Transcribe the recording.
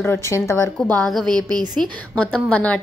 వచ్చేంత వరకు బాగా వేపేసి మొత్తం 1 or